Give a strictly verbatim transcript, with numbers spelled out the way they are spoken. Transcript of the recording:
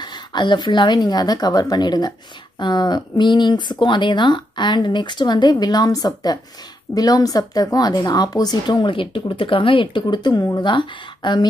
அதில் ஃபுல்லாகவே நீங்கள் அதை கவர் பண்ணிவிடுங்க. மீனிங்ஸுக்கும் அதே தான். அண்ட் நெக்ஸ்ட் வந்து விலாம் சப்த, விலோம் சப்தக்கும் அதே தான். ஆப்போசிட்டும் உங்களுக்கு எட்டு கொடுத்துருக்காங்க, எட்டு கொடுத்து மூணு தான்.